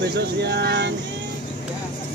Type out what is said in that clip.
Besok siang.